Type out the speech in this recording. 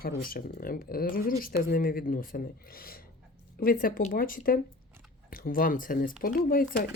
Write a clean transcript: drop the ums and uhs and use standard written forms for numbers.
Хорошим. Розруште з ними відносини. Ви це побачите, вам це не сподобається.